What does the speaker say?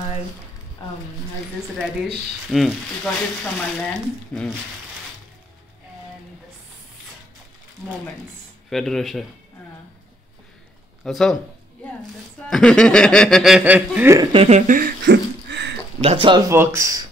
Like this radish. We got it from Alan. And this moments. Federation. That's all. Yeah, that's all. That's all, folks.